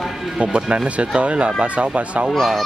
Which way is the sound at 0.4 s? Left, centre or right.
Right.